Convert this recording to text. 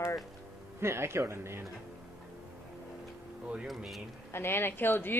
Heart. I killed a Nana. Oh, you're mean. A Nana killed you.